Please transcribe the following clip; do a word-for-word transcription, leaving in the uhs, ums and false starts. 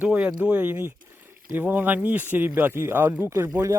Доє, доє, і, і воно на місці, ребят, і, а руки ж болять.